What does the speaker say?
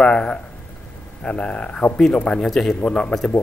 ວ່າເຮົາປີ້ນອອກມານີ້ ເຮົາຈະເຫັນໂລດເນາະ ມັນຈະບວມ.